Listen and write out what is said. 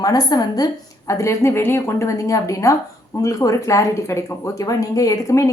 மனசை வந்து அதிலேருந்து வெளியே கொண்டு வந்தீங்க அப்படின்னா உங்களுக்கு ஒரு கிளாரிட்டி கிடைக்கும். ஓகேவா? நீங்கள் எதுக்குமே.